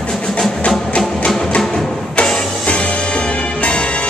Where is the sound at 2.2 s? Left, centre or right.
Centre.